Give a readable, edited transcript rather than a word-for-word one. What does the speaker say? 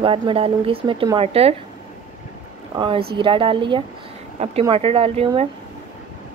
बाद में डालूँगी इसमें टमाटर और ज़ीरा डाल लिया। अब टमाटर डाल रही हूँ मैं।